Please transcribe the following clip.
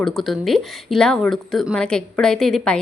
ఉడుకుతుంది. ఇలా ఉడుకుతూ మనకి ఎప్పుడైతే ఇది పైన